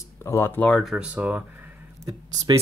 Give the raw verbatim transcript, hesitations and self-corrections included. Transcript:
A lot larger, so it's basically